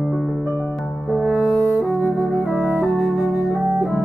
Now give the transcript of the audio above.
(no speech)